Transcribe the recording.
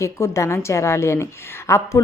ఎక్కువ ధనం చేరాలి అని. అప్పులు.